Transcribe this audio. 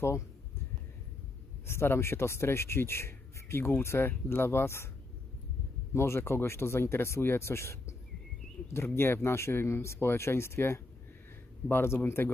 Staram się to streścić w pigułce dla Was. Może kogoś to zainteresuje, coś drgnie w naszym społeczeństwie. Bardzo bym tego